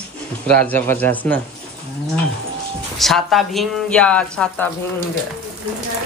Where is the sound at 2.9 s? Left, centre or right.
Centre.